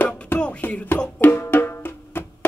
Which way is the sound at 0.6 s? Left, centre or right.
Left.